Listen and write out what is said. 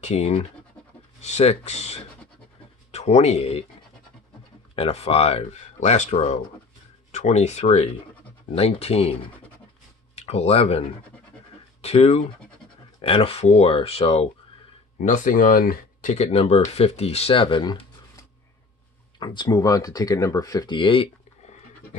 18, 6, 28, and a 5. Last row, 23, 19, 11, 2, and a 4. So nothing on ticket number 57. Let's move on to ticket number 58.